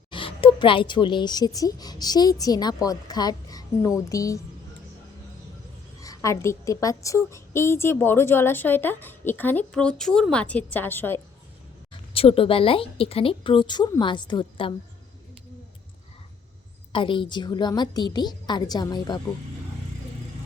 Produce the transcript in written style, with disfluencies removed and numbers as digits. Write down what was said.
তো প্রায় চলে এসেছি সেই চেনা পথঘাট, নদী। আর দেখতে পাচ্ছ এই যে বড় জলাশয়টা, এখানে প্রচুর মাছের চাষ হয়। ছোটোবেলায় এখানে প্রচুর মাছ ধরতাম। আর এই যে হলো আমার দিদি আর জামাইবাবু।